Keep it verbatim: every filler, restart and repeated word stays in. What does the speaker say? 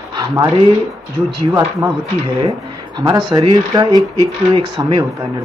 हमारे जो जीवात्मा होती है, हमारा शरीर का एक एक एक समय होता है।